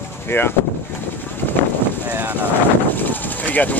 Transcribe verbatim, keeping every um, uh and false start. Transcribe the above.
Yeah. And uh, You got the